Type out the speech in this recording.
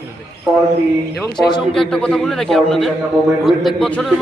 খেলবে। এবং সেই সঙ্গে একটা কথা বলে রাখি আপনাদের, প্রত্যেক বছরের।